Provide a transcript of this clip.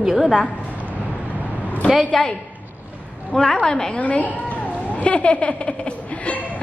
Dữ rồi ta. Chi Chi, con lái qua mẹ Ngân đi.